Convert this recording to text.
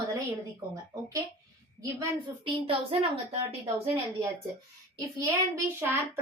முதல்ல எழுதிக்கோங்க. Okay, given 15,000, அவங்க 30,000 எழுதியாச்சு. If A and B share.